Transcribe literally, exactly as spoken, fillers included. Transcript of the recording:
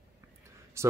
So